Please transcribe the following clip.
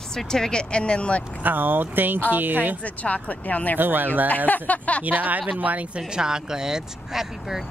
Certificate, and then look. Oh, thank you. All kinds of chocolate down there for you. Oh, I love. You know, I've been wanting some chocolate. Happy birthday.